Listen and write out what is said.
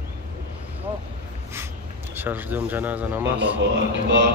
Сейчас ждем джаназа намаз.